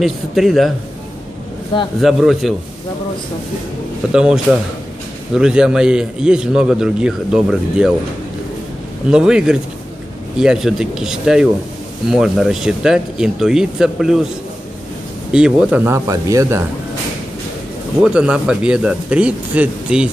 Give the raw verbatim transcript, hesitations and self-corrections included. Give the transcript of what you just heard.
Месяца три, да? Да. Забросил. Забросил. Потому что, друзья мои, есть много других добрых дел. Но выиграть, я все-таки считаю, можно рассчитать, интуиция плюс. И вот она победа. Вот она победа. тридцать тысяч.